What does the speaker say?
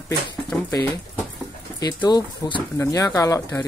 Cempe itu sebenarnya kalau dari